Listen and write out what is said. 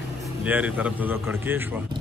لیارې طرف ته دا کړکۍ شوه.